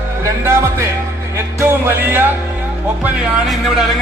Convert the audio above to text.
രണ്ടാമത്തെ ഏറ്റവും വലിയ ഒപ്പനയാണ് ഇന്നിവിടെ.